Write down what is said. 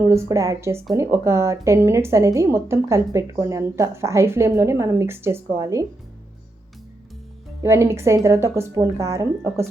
Noodles కూడా add చేసుకొని ఒక 10 మినిట్స్ అనేది మొత్తం కలిపి పెట్టుకోండి. అంత హై ఫ్లేమ్లోనే మనం మిక్స్ చేసుకోవాలి. ఇవన్నీ మిక్స్ అయిన తర్వాత ఒక స్పూన్ కారం, ఒక